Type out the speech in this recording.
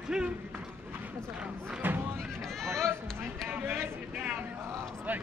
That's what.